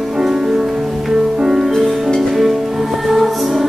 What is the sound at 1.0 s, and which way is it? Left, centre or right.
Music, centre.